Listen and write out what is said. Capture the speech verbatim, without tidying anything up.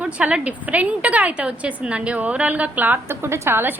చాలా డిఫరెంట్గా అయితే వచ్చేసిందండి. ఓవరాల్గా క్లాత్ కూడా చాలా.